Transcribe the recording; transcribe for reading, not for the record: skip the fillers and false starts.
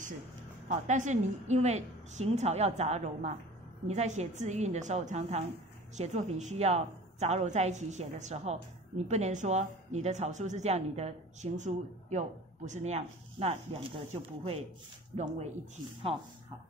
是，好，但是你因为行草要杂糅嘛，你在写字韵的时候，常常写作品需要杂糅在一起写的时候，你不能说你的草书是这样，你的行书又不是那样，那两个就不会融为一体，哈。好。